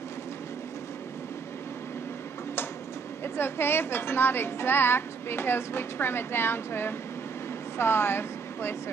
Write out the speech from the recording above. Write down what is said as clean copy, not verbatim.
It's okay if it's not exact because we trim it down to size, place it.